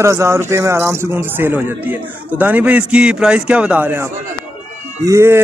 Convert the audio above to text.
हज़ार रुपये में आराम सुकून से सेल हो जाती है। तो दानी भाई इसकी प्राइस क्या बता रहे हैं आप? ये?